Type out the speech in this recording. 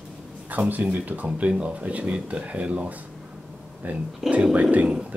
Comes in with the complaint of actually the hair loss and tail biting.